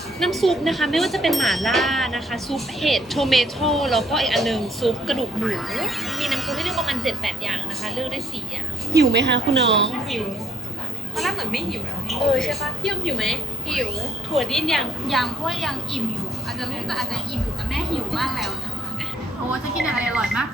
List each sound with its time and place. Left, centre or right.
0.2 s speech: centre
9.1 s a woman's voice: right
9.7 s speech: centre
11.2 s speech: centre
19.7 s speech: centre